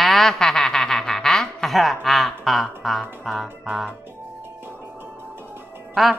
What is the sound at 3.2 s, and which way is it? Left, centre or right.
Speech, centre.